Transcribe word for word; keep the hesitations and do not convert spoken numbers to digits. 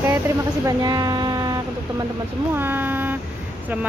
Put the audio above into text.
Oke, terima kasih banyak untuk teman-teman semua. Selamat.